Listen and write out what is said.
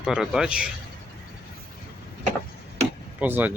Передач. По задньому.